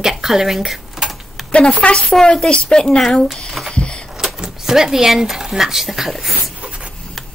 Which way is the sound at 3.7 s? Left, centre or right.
Left.